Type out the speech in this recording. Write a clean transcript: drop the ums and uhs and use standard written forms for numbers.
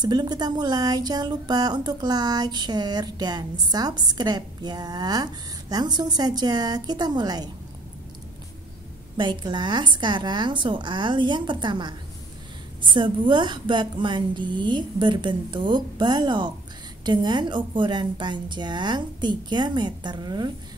Sebelum kita mulai, jangan lupa untuk like, share, dan subscribe ya. Langsung saja kita mulai. Baiklah, sekarang soal yang pertama. Sebuah bak mandi berbentuk balok dengan ukuran panjang 3 meter.